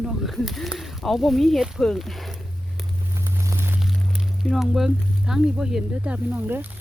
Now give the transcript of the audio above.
น้อง เอาบ่มีเห็ดเผิ้ง พี่น้องเบิ่ง ทางนี้บ่เห็นเด้อจ้าพี่น้องเด้อ